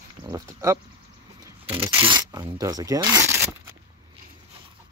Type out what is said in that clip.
Lift it up, and this piece undoes again.